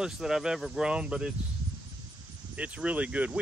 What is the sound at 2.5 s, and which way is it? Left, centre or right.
Speech, centre.